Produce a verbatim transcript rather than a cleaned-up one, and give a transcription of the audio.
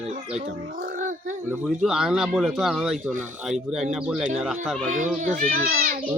যাইতাম না। মানে পুরি তো আনা বলে তো আনা যাইতো না, আর পুরি আইনা বলে আইনা রাস্তার বাজেও গেছে কি।